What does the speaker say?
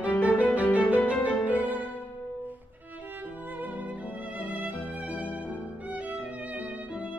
(no speech)